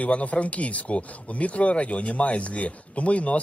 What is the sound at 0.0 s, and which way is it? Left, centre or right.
Speech, left.